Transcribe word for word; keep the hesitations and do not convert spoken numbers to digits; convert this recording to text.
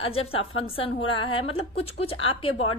अजब सा फंक्शन हो रहा है, मतलब कुछ कुछ आपके बॉडी।